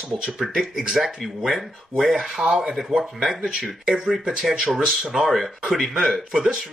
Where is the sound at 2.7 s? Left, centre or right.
Centre.